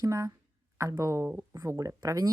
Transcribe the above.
Ma, albo w ogóle prawie.